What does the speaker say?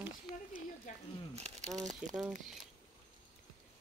がしがし。